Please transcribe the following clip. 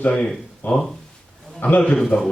장이 안 가르쳐 준다고.